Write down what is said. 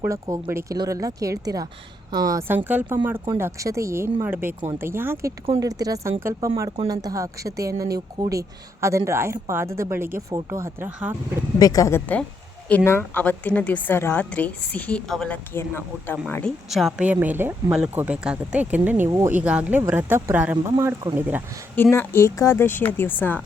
ಇಟ್ಕೊಳ್ಳೋಕೆ ಹೋಗಬೇಡಿ. ಕೆಲವರೆಲ್ಲ ಕೇಳ್ತೀರಾ, ಸಂಕಲ್ಪ ಮಾಡ್ಕೊಂಡು ಅಕ್ಷತೆ ಏನು ಮಾಡಬೇಕು ಅಂತ. ಯಾಕೆ ಇಟ್ಕೊಂಡಿರ್ತೀರ? ಸಂಕಲ್ಪ ಮಾಡ್ಕೊಂಡಂತಹ ಅಕ್ಷತೆಯನ್ನು ನೀವು ಕೂಡಿ ಅದನ್ನು ರಾಯರ ಪಾದದ ಬಳಿಗೆ ಫೋಟೋ ಹತ್ರ ಹಾಕಿಬಿಡಬೇಕಾಗತ್ತೆ. ಇನ್ನು ಅವತ್ತಿನ ದಿವಸ ರಾತ್ರಿ ಸಿಹಿ ಅವಲಕ್ಕಿಯನ್ನು ಊಟ ಮಾಡಿ ಚಾಪೆಯ ಮೇಲೆ ಮಲ್ಕೋಬೇಕಾಗುತ್ತೆ. ಏಕೆಂದರೆ ನೀವು ಈಗಾಗಲೇ ವ್ರತ ಪ್ರಾರಂಭ ಮಾಡ್ಕೊಂಡಿದ್ದೀರ. ಇನ್ನು ಏಕಾದಶಿಯ ದಿವಸ.